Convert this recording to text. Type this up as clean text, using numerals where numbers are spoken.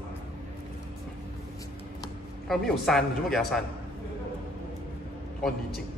他没有删，你怎么给他删？哦，你进。